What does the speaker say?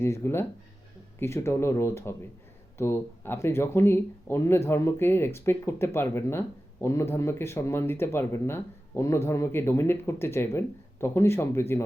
জিনিসগুলা কিছুটা হলেও রোধ হবে। তো আপনি যখনই অন্য ধর্মকে রেসপেক্ট করতে পারবেন না, অন্য ধর্মকে সম্মান দিতে পারবেন না, অন্য ধর্মকে ডমিনেট করতে চাইবেন, তখনই সম্প্রীতি।